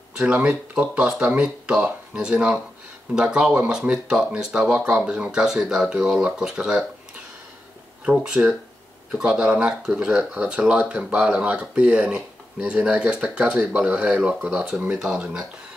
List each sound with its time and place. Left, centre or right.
0.2 s speech: centre
1.0 s speech: centre
8.0 s speech: centre